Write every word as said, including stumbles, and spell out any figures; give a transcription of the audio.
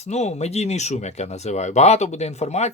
Ну, медійний шум, як я називаю. Багато буде інформації.